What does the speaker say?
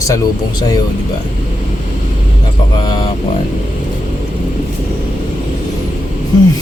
Salubong sa'yo, di ba? Napaka kuan.